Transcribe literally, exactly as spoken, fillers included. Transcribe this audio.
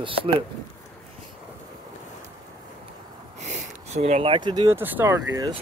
Slip. So what I like to do at the start is